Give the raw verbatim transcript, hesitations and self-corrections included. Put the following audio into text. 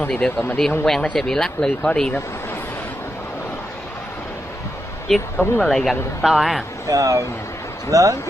Thì được, còn mình đi không quen nó sẽ bị lắc lư, khó đi lắm. Chiếc thúng nó lại gần cũng to ha. Ờ, lớn.